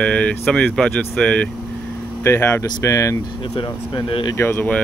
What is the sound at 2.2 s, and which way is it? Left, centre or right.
Speech, left.